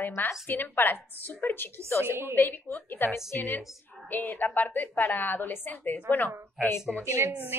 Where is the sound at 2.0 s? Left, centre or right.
Right.